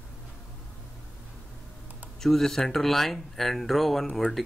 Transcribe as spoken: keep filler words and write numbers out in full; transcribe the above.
Choose a center line and draw one vertical.